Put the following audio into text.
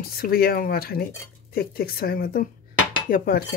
Sıvı yağım var, hani tek tek saymadım yaparken.